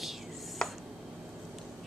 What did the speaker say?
Peace.